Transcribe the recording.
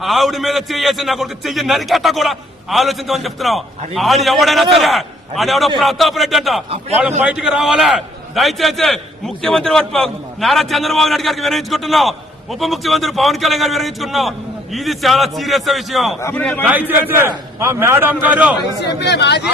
ఆవిడ మీద చెయ్యేసి నా కొడుకు చెయ్యి నరికెట్ట కూడా ఆలోచించమని చెప్తున్నాం. ఆడు ఎవడైనా సరే, ఆడెవడో ప్రతాప్ రెడ్డి అంట, వాళ్ళు బయటికి రావాలి. దయచేసి ముఖ్యమంత్రి నారా చంద్రబాబు నాయుడు గారికి వినయించుకుంటున్నాం, ఉప ముఖ్యమంత్రి పవన్ కళ్యాణ్ గారు వినయించుకుంటున్నాం. ఇది చాలా సీరియస్ విషయం. దయచేసి మా మేడం గారు.